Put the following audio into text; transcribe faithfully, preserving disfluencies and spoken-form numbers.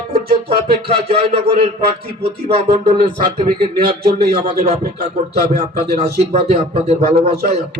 পর্যন্ত অপেক্ষা। জয়নগরের প্রার্থী প্রতিমা মণ্ডলের সার্টিফিকেট নেওয়ার জন্যই আমাদের অপেক্ষা করতে হবে। আপনাদের আশীর্বাদে, আপনাদের ভালোবাসায়।